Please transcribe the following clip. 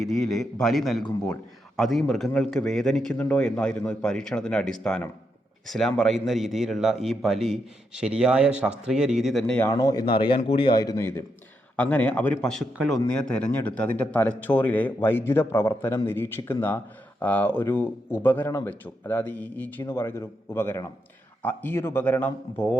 രീതിയിൽ ബലി നൽകുമ്പോൾ അത് ഈ മൃഗങ്ങൾക്ക് വേദനിക്കുന്നുണ്ടോ എന്നായിരുന്നു പരീക്ഷണത്തിൻ്റെ അടിസ്ഥാനം. ഇസ്ലാം പറയുന്ന രീതിയിലുള്ള ഈ ബലി ശരിയായ ശാസ്ത്രീയ രീതി തന്നെയാണോ എന്നറിയാൻ കൂടിയായിരുന്നു ഇത്. അങ്ങനെ അവർ പശുക്കൾ ഒന്നിനെ തിരഞ്ഞെടുത്ത് അതിൻ്റെ തലച്ചോറിലെ വൈദ്യുത പ്രവർത്തനം നിരീക്ഷിക്കുന്ന ഒരു ഉപകരണം വെച്ചു. അതായത് EEG എന്ന് പറയുന്നൊരു ഉപകരണം. ഈ ഒരു ഉപകരണം.